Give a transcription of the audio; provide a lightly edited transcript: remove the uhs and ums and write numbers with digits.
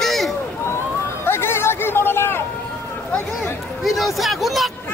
Egy, Egy Maulana. Egy, Indonesia, good luck.